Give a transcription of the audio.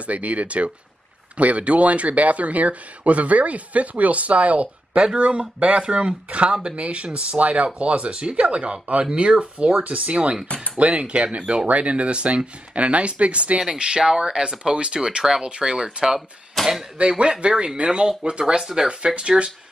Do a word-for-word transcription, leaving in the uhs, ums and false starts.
They needed to. We have a dual entry bathroom here with a very fifth wheel style bedroom, bathroom combination slide out closet. So you've got like a, a near floor to ceiling linen cabinet built right into this thing, and a nice big standing shower as opposed to a travel trailer tub. And they went very minimal with the rest of their fixtures.